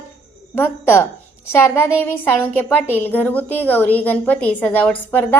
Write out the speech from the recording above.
भक्त शारदादेवी साळुंके पाटील घरगुती गौरी गणपती सजावट स्पर्धा.